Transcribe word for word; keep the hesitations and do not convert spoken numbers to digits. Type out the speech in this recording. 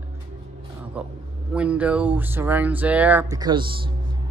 I've got window surrounds there because